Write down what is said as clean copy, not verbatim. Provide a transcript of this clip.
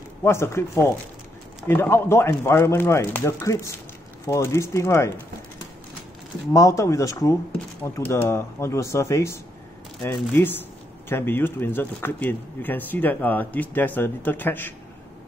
What's the clip for? In the outdoor environment, right, the clips for this thing, right, mounted with the screw onto the surface, and this can be used to insert to clip in. You can see that there's a little catch.